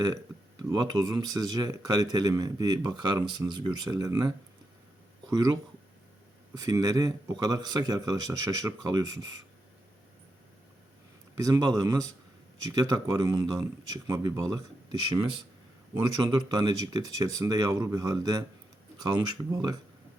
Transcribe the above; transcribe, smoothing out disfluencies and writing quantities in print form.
Vatozum sizce kaliteli mi? Bir bakar mısınız görsellerine? Kuyruk finleri o kadar kısa ki arkadaşlar, şaşırıp kalıyorsunuz. Bizim balığımız ciklet akvaryumundan çıkma bir balık. Dişimiz. 13-14 tane ciklet içerisinde yavru bir halde kalmış bir balık.